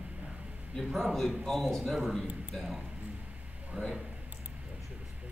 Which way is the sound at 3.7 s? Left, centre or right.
Right.